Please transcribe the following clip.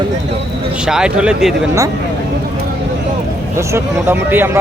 60 হলে দিয়ে দিবেন না? দর্শক, মোটামুটি আমরা।